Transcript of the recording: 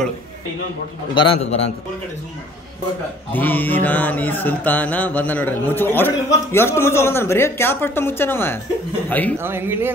ಬರ ಅಂತದ ಬರ ಅಂತ. ಧೀರಾನಿ ಸುಲ್ತಾನ ಬಂದ ನೋಡ್ರಿ. ಮುಚ್ಚು ಎಷ್ಟು ಮುಚ್ಚ ಬಂದಾನ, ಬರೀ ಕ್ಯಾಪ್ ಅಷ್ಟ ಮುಚ್ಚನವ. ಅವ ಹೆಂಗ.